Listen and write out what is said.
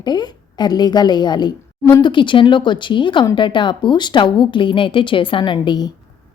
అంటే ఎర్లీగా లేయాలి. ముందు కిచెన్లోకి వచ్చి counter top, stove clean అయితే చేశానండి.